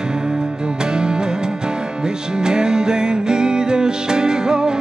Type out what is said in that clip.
的温柔，每次面对你的时候。